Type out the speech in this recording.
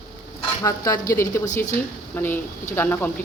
ভাতটা আজকে দেরিতে বসিয়েছি, মানে কিছু রান্না কমপ্লিট।